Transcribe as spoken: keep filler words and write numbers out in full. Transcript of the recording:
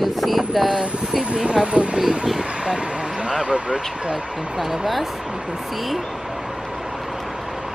You see the Sydney Harbour Bridge, that one. The Harbour Bridge. Right in front of us, you can see.